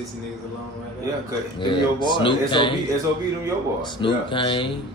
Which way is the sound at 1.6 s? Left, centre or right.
Centre.